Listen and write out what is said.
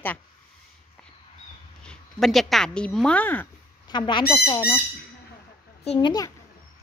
จ้ะ บรรยากาศดีมากทำร้านกาแฟเนาะ จริงนะเนี่ย